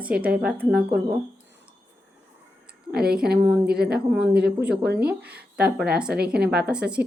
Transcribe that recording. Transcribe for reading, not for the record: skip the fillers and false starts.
এটাই প্রার্থনা করব। আর এইখানে মন্দিরে দেখো, মন্দিরে পুজো করে নিয়ে তারপরে আসার এখানে বাতাসা।